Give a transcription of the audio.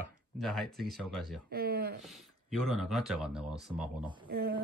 じゃあはい、次紹介しよう。うん。容量なくなっちゃうからね、このスマホの。うん。